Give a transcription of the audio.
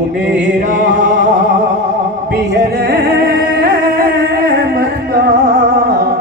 मेरा भी है रहमत का।